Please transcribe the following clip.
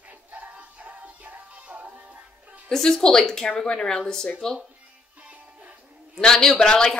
This is cool, like the camera going around the circle. Not new, but I like